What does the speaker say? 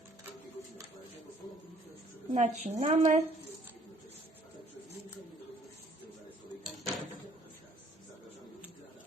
Nacinamy.